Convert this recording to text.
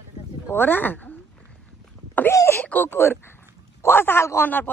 हो र? अबे कुकुर कस्तो खालको अनुहार।